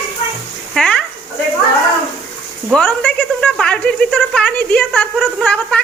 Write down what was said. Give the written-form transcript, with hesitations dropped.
হ্যাঁ, গরম দেখে তোমরা বালতির ভিতরে পানি দিয়ে তারপরে তোমরা আবার।